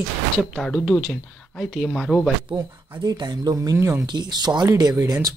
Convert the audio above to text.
చెప్తాడు దూజిన్. అయితే మరోవైపు అదే టైంలో మిన్యోంగ్కి సాలిడ్ ఎవిడెన్స్.